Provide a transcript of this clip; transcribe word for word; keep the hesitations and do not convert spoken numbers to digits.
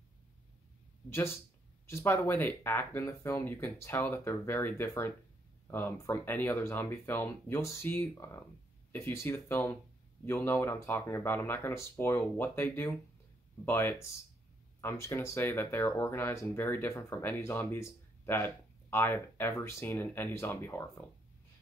Just, just by the way they act in the film, you can tell that they're very different um, from any other zombie film. You'll see, um, if you see the film, you'll know what I'm talking about. I'm not gonna spoil what they do, but I'm just gonna say that they are organized and very different from any zombies that I have ever seen in any zombie horror film.